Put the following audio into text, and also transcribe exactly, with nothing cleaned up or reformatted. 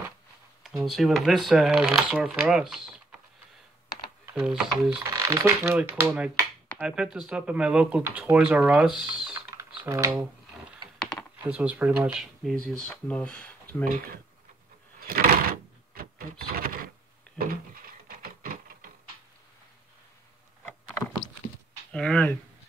We'll see what this set has in store for us. Because this, this looks really cool, and I, I picked this up at my local Toys R Us, so this was pretty much easiest enough to make. Oops. Okay. Alright.